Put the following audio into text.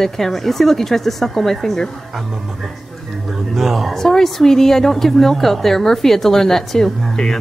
The camera. You see, look, he tries to suckle my finger. No. Sorry, sweetie, I don't give milk out there. Murphy had to learn that too.